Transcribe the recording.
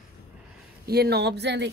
ये नॉब्स हैं।